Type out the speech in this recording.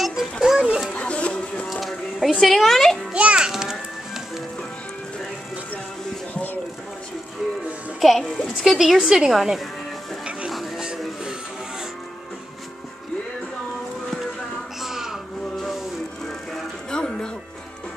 Are you sitting on it? Yeah. Okay, it's good that you're sitting on it. No, no.